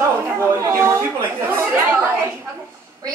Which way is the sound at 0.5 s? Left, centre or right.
Right.